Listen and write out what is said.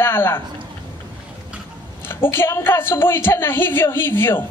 Lala. Ukiamka asubuhi tena hivyo hivyo.